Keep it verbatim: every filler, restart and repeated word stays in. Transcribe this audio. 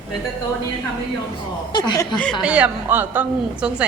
เหลือแต่โต๊ะนี้นะคะไม่ยอมออก ไม่ยอมออกต้องสงสัย